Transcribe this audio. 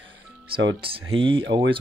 So he always